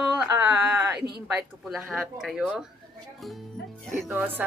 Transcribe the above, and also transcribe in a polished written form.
Ini-invite ko po lahat kayo dito sa